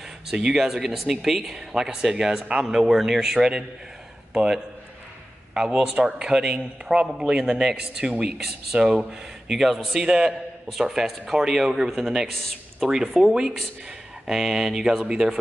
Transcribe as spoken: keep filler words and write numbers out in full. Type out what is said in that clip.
So you guys are getting a sneak peek. Like I said, guys, I'm nowhere near shredded, but I will start cutting probably in the next two weeks. So you guys will see that. We'll start fasted cardio here within the next three to four weeks, and you guys will be there for